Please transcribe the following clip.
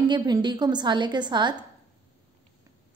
भिंडी को मसाले के साथ।